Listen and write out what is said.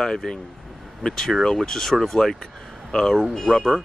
Diving material, which is sort of like rubber.